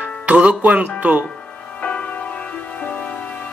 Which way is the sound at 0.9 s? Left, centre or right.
Right.